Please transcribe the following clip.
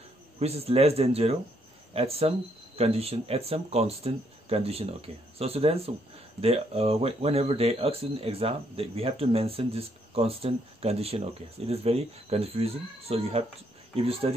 which is less than 0 at some condition, at some constant condition, okay. So students, they whenever they ask in exam, we have to mention this constant condition, okay. So it is very confusing. So you have to, if you study.